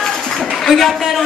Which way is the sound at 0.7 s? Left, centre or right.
Centre.